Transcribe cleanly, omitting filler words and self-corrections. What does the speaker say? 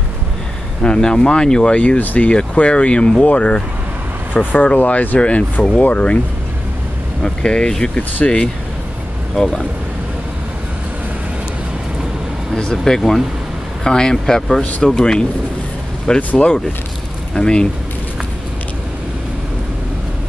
Now, mind you, I use the aquarium water for fertilizer and for watering. Okay, as you could see, hold on. There's a big one, cayenne pepper, still green, but it's loaded. I mean,